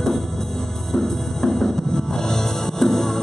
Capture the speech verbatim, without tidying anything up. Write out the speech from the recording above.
(no speech)